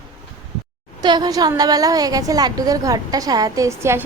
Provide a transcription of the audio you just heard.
তো এখন সন্ধ্যাবেলা হয়ে গেছে, লাড্ডুদের ঘরটা সাজাতে এসেছি।